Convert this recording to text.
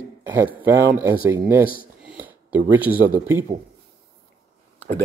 Hath found as a nest the riches of the people. The